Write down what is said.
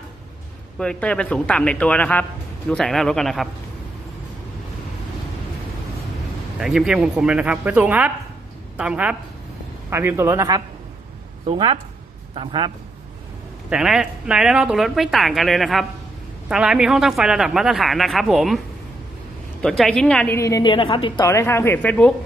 โปรเจคเตอร์เป็นสูงต่ำในตัวนะครับ ดูแสงหน้ารถกันนะครับ แสงเข้มๆคมๆเลยนะครับไปสูงครับ ต่ำครับ ไฟพิมพ์ตัวรถนะครับ สูงครับ ต่ำครับ แสงในและนอกตัวรถไม่ต่างกันเลยนะครับทางร้านมีห้องตั้งไฟระดับมาตรฐานนะครับผม สนใจชิ้นงานดีๆเนียนๆนะครับ ติดต่อได้ทางเพจ Facebook.